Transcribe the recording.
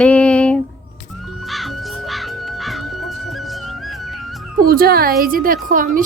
পূজা, এই যে দেখো আমি।